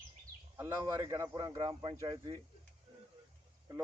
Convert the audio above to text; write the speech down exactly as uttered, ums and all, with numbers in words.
అల్లంవారి Ganapuram Gram panchayat.